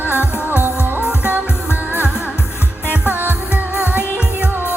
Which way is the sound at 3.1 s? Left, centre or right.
Right.